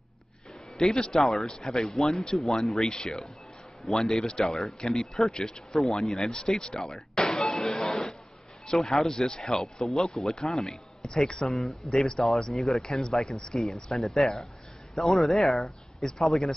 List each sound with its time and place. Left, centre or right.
0.7 s speech: centre
2.9 s speech: centre